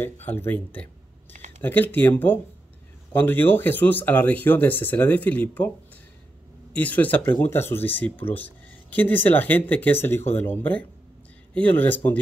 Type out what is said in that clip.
Al 20. En aquel tiempo, cuando llegó Jesús a la región de Cesarea de Filipo, hizo esta pregunta a sus discípulos: ¿Quién dice la gente que es el Hijo del Hombre? Ellos le respondieron: